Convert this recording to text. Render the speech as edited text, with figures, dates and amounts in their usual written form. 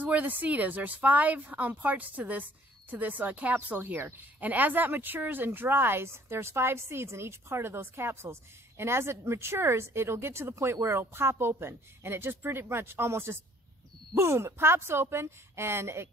This is where the seed is. There's five parts to this capsule here. And as that matures and dries, there's five seeds in each part of those capsules. And as it matures, it'll get to the point where it'll pop open. And it just pretty much almost just boom, it pops open and it